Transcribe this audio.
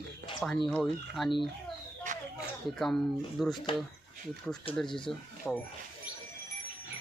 पाहणी व्हावी आणि हे काम दुरुस्त उत्कृष्ट दर्जाचं व्हावं.